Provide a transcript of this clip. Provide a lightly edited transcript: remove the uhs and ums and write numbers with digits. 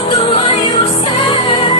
Долаю все.